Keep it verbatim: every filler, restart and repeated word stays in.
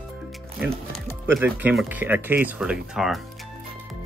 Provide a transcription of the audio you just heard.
And with it came a, a case for the guitar.